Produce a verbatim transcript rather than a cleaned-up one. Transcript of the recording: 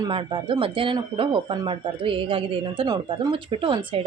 ಮಾಡಬಾರ್ದು. ಮಧ್ಯಾಹ್ನನೂ ಕೂಡ ಓಪನ್ ಮಾಡಬಾರ್ದು. ಹೇಗಾಗಿದೆ ಏನು ಅಂತ ನೋಡಬಾರ್ದು. ಮುಚ್ಚಿಬಿಟ್ಟು ಒಂದು ಸೈಡ್.